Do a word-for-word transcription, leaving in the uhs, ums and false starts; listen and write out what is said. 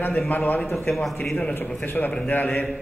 Grandes malos hábitos que hemos adquirido en nuestro proceso de aprender a leer.